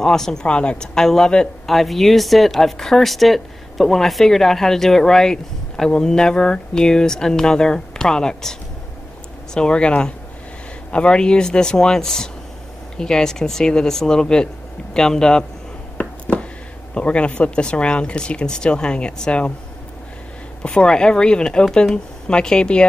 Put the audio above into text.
Awesome product. I love it. I've used it. I've cursed it. But when I figured out how to do it right, I will never use another product. So we're gonna, I've already used this once. You guys can see that it's a little bit gummed up. But we're gonna flip this around because you can still hang it. So before I ever even open my KBS,